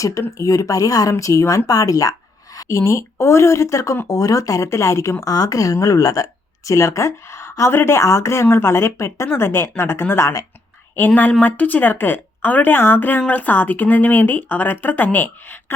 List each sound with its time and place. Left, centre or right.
0.0 s a woman's voice: left
2.6 s a woman's voice: left
5.2 s a woman's voice: left
10.9 s a woman's voice: left